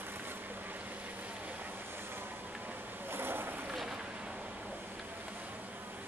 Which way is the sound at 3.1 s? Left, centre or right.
Right.